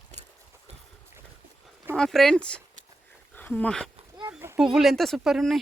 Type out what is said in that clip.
Friends, అమ్మా పువ్వులు ఎంత సూపర్ ఉన్నాయి.